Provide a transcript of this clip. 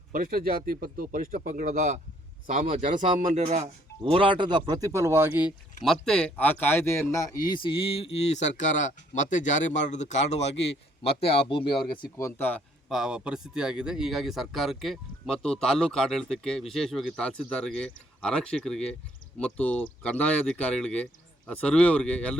ಪರಿಶಿಷ್ಟ ಜಾತಿ ಮತ್ತು ಪರಿಶಿಷ್ಟ ಪಂಗಡದ ಜನಸಾಮಾನ್ಯರ ಹೋರಾಟದ ಪ್ರತಿಫಲವಾಗಿ ಮತ್ತೆ ಆ ಕಾಯ್ದೆಯನ್ನು ಈ ಈ ಈ ಸರ್ಕಾರ ಮತ್ತೆ ಜಾರಿ ಮಾಡೋದಕ್ಕೆ ಕಾರಣವಾಗಿ ಮತ್ತೆ ಆ ಭೂಮಿ ಅವರಿಗೆ ಸಿಕ್ಕುವಂಥ ಪರಿಸ್ಥಿತಿಯಾಗಿದೆ. ಹೀಗಾಗಿ ಸರ್ಕಾರಕ್ಕೆ ಮತ್ತು ತಾಲ್ಲೂಕು ಆಡಳಿತಕ್ಕೆ, ವಿಶೇಷವಾಗಿ ತಹಸೀಲ್ದಾರ್ಗೆ, ಆರಕ್ಷಕರಿಗೆ ಮತ್ತು ಕಂದಾಯ ಅಧಿಕಾರಿಗಳಿಗೆ, ಸರ್ವೆ ಅವರಿಗೆ ಎಲ್ಲ.